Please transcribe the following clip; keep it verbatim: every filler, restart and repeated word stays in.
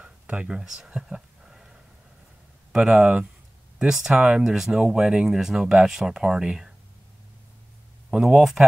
Digress. But uh, this time there's no wedding, there's no bachelor party. When the wolf pack